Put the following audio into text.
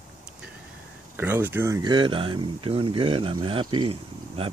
Grove's doing good. I'm doing good. I'm happy.